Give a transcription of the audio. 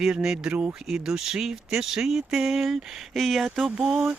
Вірний друг і душі втішитель, я тобою.